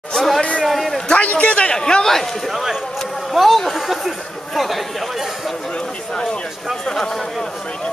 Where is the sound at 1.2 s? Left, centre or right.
Left.